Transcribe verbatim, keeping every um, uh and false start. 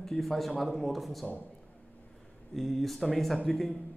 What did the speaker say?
Que faz chamada para uma outra função. E isso também se aplica em